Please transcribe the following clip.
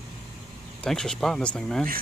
Thanks for spotting this thing, man.